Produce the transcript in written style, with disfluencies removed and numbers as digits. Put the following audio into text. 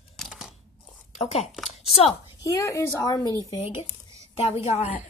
Okay, so here is our minifig that we got.